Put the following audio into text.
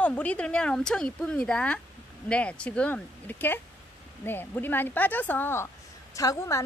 물이 들면 엄청 이쁩니다. 네, 지금 이렇게 네, 물이 많이 빠져서 자구만.